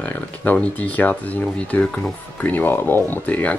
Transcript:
Eigenlijk. Dat we niet die gaten zien of die deuken of ik weet niet wat we allemaal tegen gaan.